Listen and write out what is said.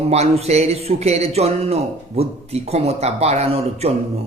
মানুষের সুখের জন্য, বুদ্ধি ক্ষমতা বাড়ানোর জন্য।